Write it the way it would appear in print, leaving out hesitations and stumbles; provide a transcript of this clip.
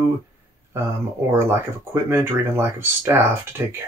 or lack of equipment or even lack of staff to take